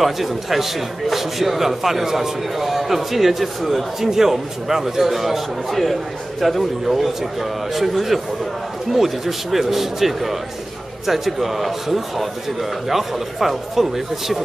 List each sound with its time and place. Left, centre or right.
0.0 s a man's voice: centre